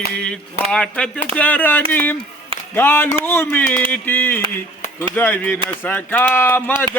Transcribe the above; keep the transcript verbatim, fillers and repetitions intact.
वाटत चरणी घालू मिठी, तुझ विन सखा मज.